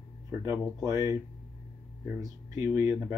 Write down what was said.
For double play. There was Pee Wee in the